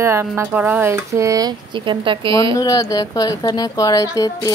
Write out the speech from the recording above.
রান্না করা হয়েছে চিকেনটাকে। বন্ধুরা দেখো, এখানে কড়াইতে তেল।